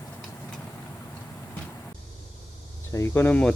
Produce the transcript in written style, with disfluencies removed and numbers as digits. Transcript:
자, 이거는 뭐